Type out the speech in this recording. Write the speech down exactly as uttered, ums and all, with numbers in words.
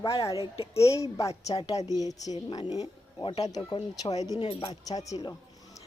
আবার আরেকটা এই বাচ্চাটা দিয়েছে, মানে ওটা তখন ছয় দিনের বাচ্চা ছিল।